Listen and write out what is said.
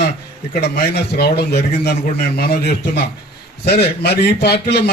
ఇక్కడ మైనస్ రావడం జరిగిందని కూడా నేను మనవి చేస్తున్నా. సరే, మరి ఈ పార్టీలో.